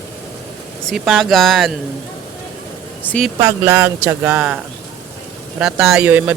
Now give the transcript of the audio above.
Sipagan. Sipag lang, tiyaga. Para tayo ay.